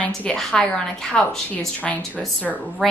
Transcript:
To get higher on a couch, he is trying to assert